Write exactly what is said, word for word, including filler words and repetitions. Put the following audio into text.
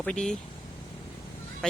ไปดี ไป